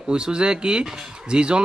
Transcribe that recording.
কৈছোঁ যে কি যিজন।